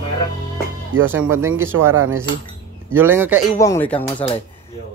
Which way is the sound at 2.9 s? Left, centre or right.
Centre.